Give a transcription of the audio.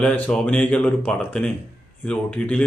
ശോഭനയൊക്കെയുള്ളൊരു പടത്തിന് ഇത് OTTയിൽ.